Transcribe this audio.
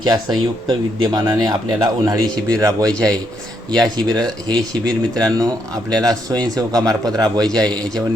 संयुक्त विद्यमानाने आपल्याला उन्हाळी शिबिर राबवायचे आहे. हे शिबिर मित्रांनो आपल्याला स्वयंसेवकामार्फत राबवायचे आहे. याच्यावर.